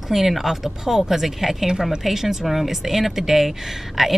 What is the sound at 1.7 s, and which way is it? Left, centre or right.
A woman's voice, centre.